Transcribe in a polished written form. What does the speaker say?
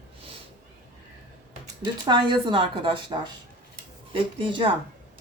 Lütfen yazın arkadaşlar. Bekleyeceğim.